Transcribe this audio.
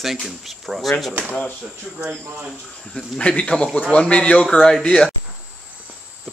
Thinking process. We're in the process. Two great minds. Maybe come up with one mediocre idea. The